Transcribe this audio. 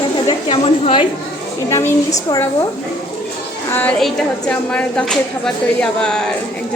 দেখা যাক কেমন হয়। এটা আমি ইংলিশ পড়াবো। আর এইটা হচ্ছে আমার গাছের খাবার তৈরি। আবার একজন।